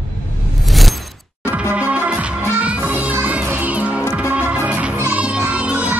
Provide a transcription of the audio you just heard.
(no speech)